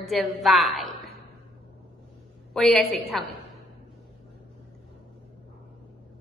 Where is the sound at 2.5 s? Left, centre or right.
Centre.